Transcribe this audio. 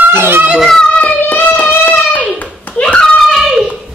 Yay! Yay!